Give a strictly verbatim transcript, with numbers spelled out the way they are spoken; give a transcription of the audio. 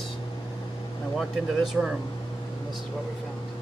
And I walked into this room, and this is what we found.